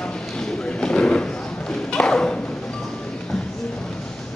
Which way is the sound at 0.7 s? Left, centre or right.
Centre.